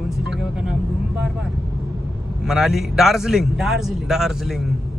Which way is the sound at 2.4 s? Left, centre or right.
Centre.